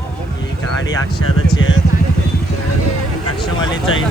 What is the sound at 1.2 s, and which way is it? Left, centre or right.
Speech, left.